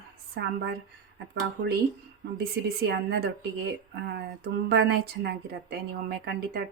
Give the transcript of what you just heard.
ಸಾಂಬಾರು ಅಥವಾ ಹುಳಿ ಬಿಸಿ ಬಿಸಿ ಅನ್ನದೊಟ್ಟಿಗೆ ತುಂಬಾ ಚೆನ್ನಾಗಿರುತ್ತೆ. ನೀವೊಮ್ಮೆ ಖಂಡಿತ.